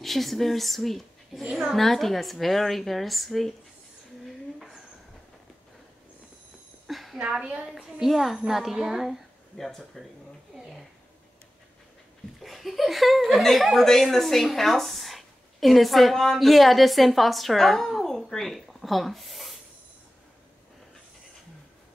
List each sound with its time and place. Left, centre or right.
0.0 s speech: centre
1.4 s a woman's voice: centre
1.8 s a woman's voice: centre
4.6 s a sound: centre
6.9 s a sound: centre
7.2 s a woman's voice: right
7.6 s a woman's voice: centre
9.6 s a woman's voice: centre
12.4 s a woman's voice: centre